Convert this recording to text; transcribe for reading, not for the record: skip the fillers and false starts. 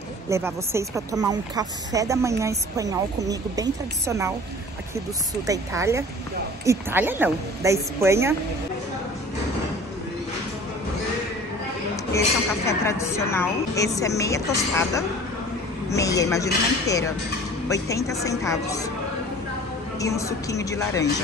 Levar vocês pra tomar um café da manhã espanhol comigo, bem tradicional, aqui do sul da Itália. Itália não, da Espanha. Esse é um café tradicional, esse é meia tostada, meia, imagina uma inteira, 80 centavos. E um suquinho de laranja.